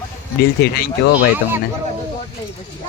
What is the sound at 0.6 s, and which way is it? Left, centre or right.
Speech, left.